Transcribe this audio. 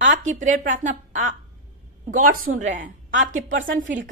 आपकी प्रेयर प्रार्थना गॉड सुन रहे हैं, आपके पर्सन फील।